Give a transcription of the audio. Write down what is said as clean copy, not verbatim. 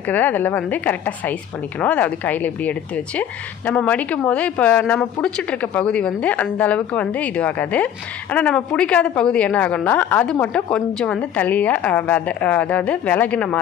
இருக்கிற அதில் வந்து கரெக்டாக சைஸ் பண்ணிக்கணும். அதாவது கையில் இப்படி எடுத்து வச்சு நம்ம மடிக்கும் போது இப்போ நம்ம பிடிச்சிட்டு இருக்க பகுதி வந்து அந்த அளவுக்கு வந்து இது ஆகாது. ஆனால் நம்ம பிடிக்காத பகுதி என்ன ஆகும்னா அது மட்டும் கொஞ்சம் வந்து தள்ளியாக அதாவது விலகுன.